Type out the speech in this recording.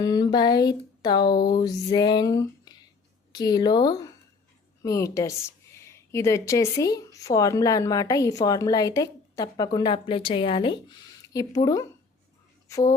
1 by 1000 kilometers. ఇది వచ్చేసి formula అన్నమాట. ఈ ఫార్ములా అయితే తప్పకుండా అప్లై చేయాలి. ఇప్పుడు.